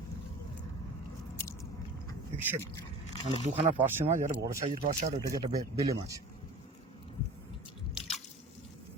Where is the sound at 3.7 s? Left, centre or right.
Centre.